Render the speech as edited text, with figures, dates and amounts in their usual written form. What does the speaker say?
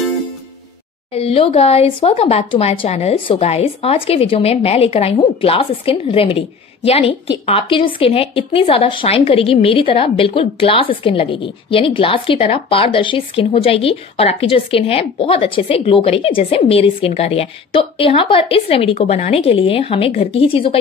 Hello guys, welcome back to my channel. So guys, आज के video में मैं लेकर आई हूँ glass skin remedy, यानी कि आपकी जो स्किन है इतनी ज्यादा शाइन करेगी, मेरी तरह बिल्कुल ग्लास स्किन लगेगी, यानी ग्लास की तरह पारदर्शी स्किन हो जाएगी और आपकी जो स्किन है बहुत अच्छे से ग्लो करेगी जैसे मेरी स्किन कर रही है। तो यहाँ पर इस रेमेडी को बनाने के लिए हमें घर की ही चीजों का